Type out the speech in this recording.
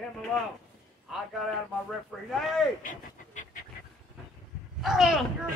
Him alone. I got out of my referee. Hey! Oh, you're